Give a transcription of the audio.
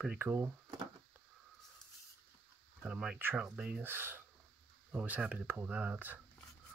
Pretty cool. Got a Mike Trout base. Always happy to pull that.